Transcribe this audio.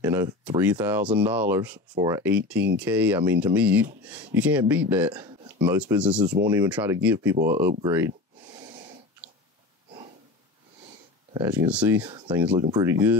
You know, $3,000 for an 18K. I mean, to me, you can't beat that. Most businesses won't even try to give people an upgrade. As you can see, things looking pretty good.